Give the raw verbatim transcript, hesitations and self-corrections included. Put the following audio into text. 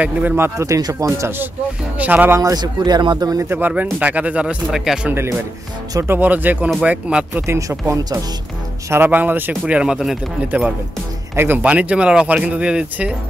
Bag নেবেন মাত্র তিনশো পঞ্চাশ। সারা বাংলাদেশে কুরিয়ার মাধ্যমে নিতে পারবেন। ঢাকাতে যারা আছেন তারা cash on delivery. ছোট বড় যে কোনো ব্যাগ মাত্র তিনশো পঞ্চাশ, সারা বাংলাদেশে কুরিয়ার মাধ্যমে নিতে নিতে পারবেন। একদম বাণিজ্য মেলার অফার কিন্তু দিয়ে দিচ্ছে।